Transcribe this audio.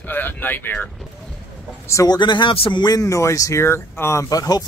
A nightmare. So we're gonna have some wind noise here, but hopefully.